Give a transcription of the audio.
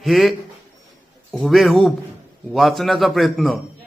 हे हुबेहूब वाचण्याचा प्रयत्न.